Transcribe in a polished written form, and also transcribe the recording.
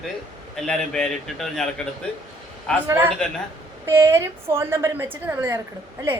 എല്ലാവരും പേരിട്ടിട്ട് ഒരു ഞെറുക്കെടുത്ത് ആ സ്പോട്ടിൽ തന്നെ പേരും ഫോൺ നമ്പറും വെച്ചിട്ട് നമ്മൾ ഞെറുക്കിടും അല്ലേ?